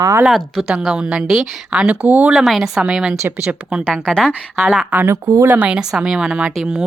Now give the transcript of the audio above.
అద్భుతంగా ఉందండి. అనుకూలమైన సమయం అని చెప్పి చెప్పుకుంటాం కదా, అలా అనుకూలమైన సమయం అన్నమాట ఈ 3.